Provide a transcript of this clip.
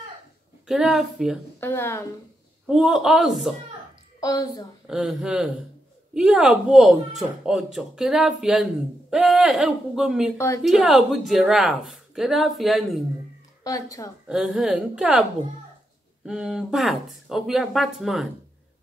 Kedu afa ya? Kwuo ọzọ. Ọzọ. Ehe. Ihe a bụ ọchọ. Ọchọ, kedu afa ya n'Igbo? Ee, ekwugo m ya. Ọchọ. Ihe a bụ giraffe. Kedu afa ya n'Igbo? Ọchọ. Ehe. Nke a bụ bat. Ọ bụ ya Batman.